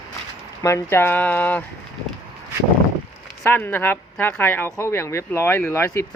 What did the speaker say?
มันจะ สั้นนะครับ ถ้าใครเอาข้อเหวี่ยงเวฟ100หรือ110